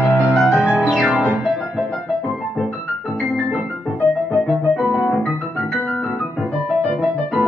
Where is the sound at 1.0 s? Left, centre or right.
Right.